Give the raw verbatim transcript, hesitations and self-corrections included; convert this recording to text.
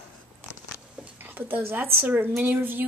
But those, that's a mini review.